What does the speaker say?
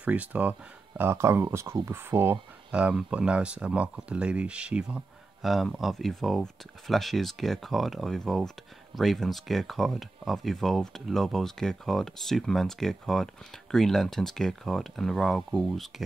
3-star. I can't remember what it was called before, but now it's a mark of the Lady Shiva. I've evolved Flash's gear card, I've evolved Raven's gear card, I've evolved Lobo's gear card, Superman's gear card, Green Lantern's gear card, and Ra's Ghul's gear.